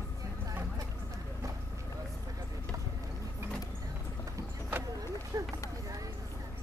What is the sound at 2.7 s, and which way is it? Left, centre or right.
Vehicle, right.